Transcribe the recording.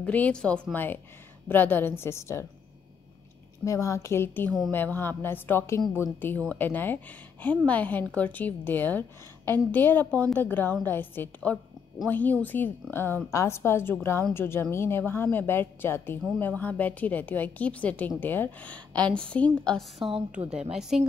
Graves of my brother and sister. मैं वहाँ खेलती हूँ, मैं वहाँ अपना स्टॉकिंग बुनती हूँ। And I hem my handkerchief there and there upon the ground I sit. और वहीं उसी आसपास जो ग्राउंड, जो ज़मीन है, वहाँ मैं बैठ जाती हूँ, मैं वहाँ बैठी रहती हूँ। I keep sitting there and sing a song to them. I sing.